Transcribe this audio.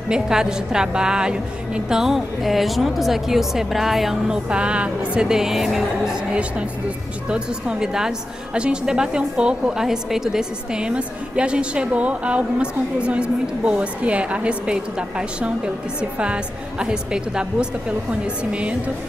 Mercado de trabalho. Então, juntos aqui o Sebrae, a Unopar, a CDM, os restantes de todos os convidados, a gente debateu um pouco a respeito desses temas e a gente chegou a algumas conclusões muito boas, que é a respeito da paixão pelo que se faz, a respeito da busca pelo conhecimento.